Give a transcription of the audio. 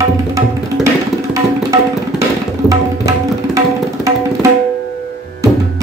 (no speech)